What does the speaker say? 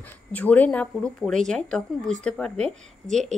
ঝরে না পুরো পড়ে যায়, তখন বুঝতে পারবে যে।